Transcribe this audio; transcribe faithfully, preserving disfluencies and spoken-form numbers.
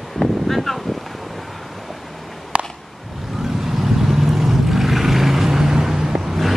Dentro.